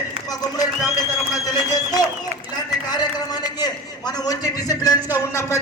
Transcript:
మా గుమ్మనూరు ఫ్యామిలీ తరఫున తెలియజేస్తూ, ఇలాంటి కార్యక్రమానికి మనం వచ్చి డిసిప్లిన్స్ గా ఉన్న.